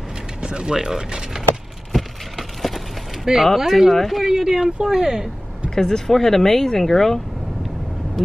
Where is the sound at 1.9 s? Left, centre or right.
Centre.